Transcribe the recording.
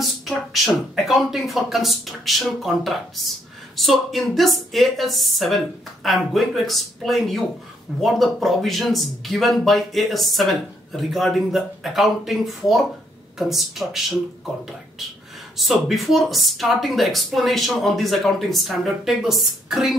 Construction, accounting for construction contracts. So in this AS7, I am going to explain you what the provisions given by AS7 regarding the accounting for construction contract. So before starting the explanation on this accounting standard, take the screenshot.